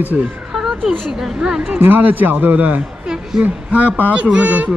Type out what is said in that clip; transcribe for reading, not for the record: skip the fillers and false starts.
齿。超多锯齿的，你看这。你看它的脚对不对？对。因为它要扒住那个树。